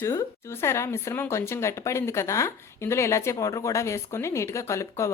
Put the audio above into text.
చూసారా, మిశ్రమం కొంచెం గట్టిపడింది కదా. ఇందులో ఇలాచీ పౌడర్ కూడా వేసుకుని నీట్గా కలుపుకోవాలి.